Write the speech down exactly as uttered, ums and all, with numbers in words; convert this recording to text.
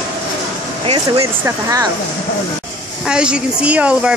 I guess I weigh the stuff I have. As you can see, all of our